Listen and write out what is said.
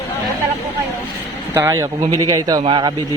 Punta lang po kayo. Punta kayo, pag bumili kayo ito, makakabili.